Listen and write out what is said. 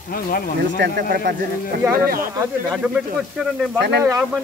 Strength. అది ఆటోమేటిక్గా వచ్చారండి. మొన్న 50 మంది.